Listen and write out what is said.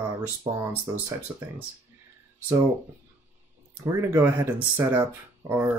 response, those types of things. So we're going to go ahead and set up our